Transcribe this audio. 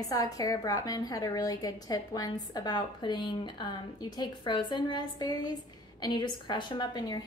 I saw Kara Brotman had a really good tip once about putting, you take frozen raspberries and you just crush them up in your